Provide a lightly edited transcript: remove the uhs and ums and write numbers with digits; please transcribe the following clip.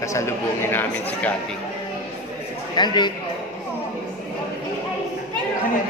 Sasalubungin namin si Cathy. Kendrick!